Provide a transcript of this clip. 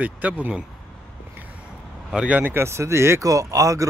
Да бунун органикасы эко агро.